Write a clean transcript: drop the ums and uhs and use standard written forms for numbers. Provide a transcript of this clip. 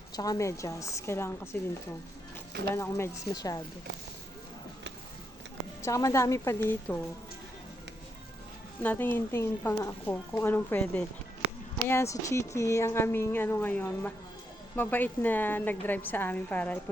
Tsaka medyas. Kailangan kasi din to. Wala na akong medyas masyado. Tsaka madami pa dito. Natingin-tingin pa nga ako kung anong pwede. Ayan, si Chiki, ang aming ano ngayon, mabait na nag-drive sa amin para.